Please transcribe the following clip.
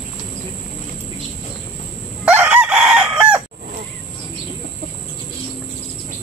(no speech)